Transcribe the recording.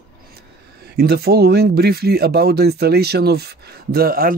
In the following, briefly about the installation of the